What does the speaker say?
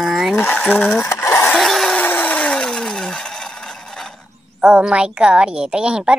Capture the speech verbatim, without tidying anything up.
One two three. Oh my God, ये तो यहीं पर।